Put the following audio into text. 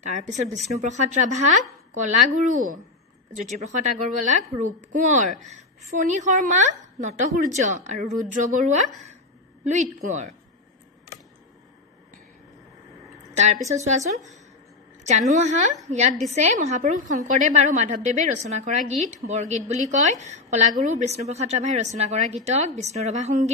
তাৰপিছত বিষ্ণুপ্ৰসাদ ৰাভাক কলাগুৰু, জ্যোতিপ্ৰসাদ আগৰৱালাক ৰূপকোঁৱৰ, ফণী শৰ্মা নটসূৰ্য আৰু ৰুদ্ৰ বৰুৱা লুইত কোঁৱৰ। তাৰপিছত চোৱাচোন, জানো আহা, ইয়াত দিছে মহাপুৰুষ শংকৰদেৱ আৰু মাধৱদেৱে ৰচনা কৰা গীত বৰগীত বুলি কয়। কলাগুৰু বিষ্ণুপ্ৰসাদ ৰাভাই ৰচনা কৰা গীতক বিষ্ণুৰাভা সংগীত।